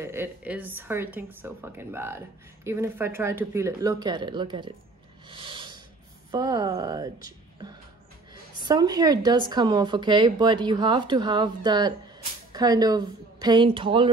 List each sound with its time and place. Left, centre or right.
0.0 s a woman's voice: centre
5.3 s snort: centre
6.3 s a woman's voice: centre
8.3 s a woman's voice: centre